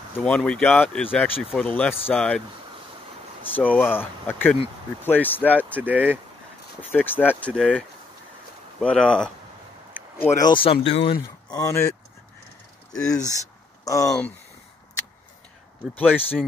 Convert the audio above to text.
The one we got is actually for the left side, so I couldn't replace that today or fix that today. But what else I'm doing on it is replacing